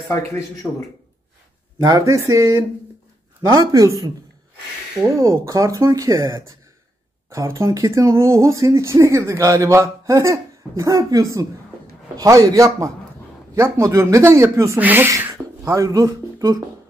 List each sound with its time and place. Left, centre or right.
0.1 s speech: left
1.8 s speech: right
14.8 s speech: right
15.0 s speech: right